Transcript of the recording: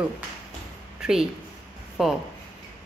2, 3, 4.